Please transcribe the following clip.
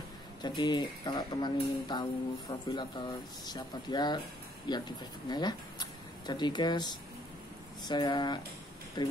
Jadi kalau teman ingin tahu profil atau siapa dia, lihat di Facebooknya ya. Jadi guys, saya terima.